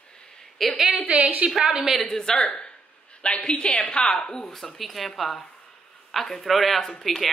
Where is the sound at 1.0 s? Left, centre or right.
Right.